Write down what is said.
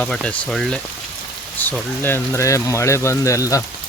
ಬಟ್ಟೆ ಸೊಳ್ಳೆ ಸೊಳ್ಳೆ ಅಂದರೆ ಮಳೆ ಬಂದೆಲ್ಲ.